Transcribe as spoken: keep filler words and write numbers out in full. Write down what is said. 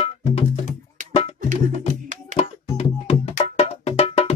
(no speech)